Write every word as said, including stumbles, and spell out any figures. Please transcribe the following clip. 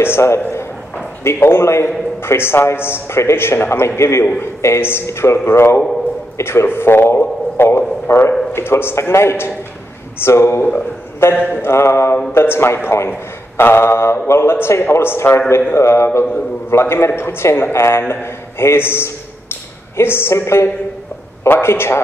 Said, the only precise prediction I may give you is it will grow, it will fall, or, or it will stagnate. So that, uh, that's my point. Uh, well, let's say I will start with uh, Vladimir Putin, and his, he's simply lucky child.